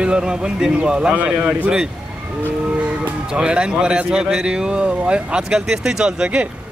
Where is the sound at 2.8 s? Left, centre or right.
Centre.